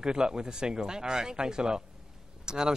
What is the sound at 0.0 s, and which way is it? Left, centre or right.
Speech, right.